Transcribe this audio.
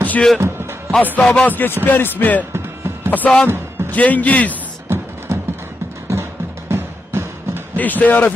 Asla vazgeçmeyen ismi Hasan Cengiz. İşte yarı.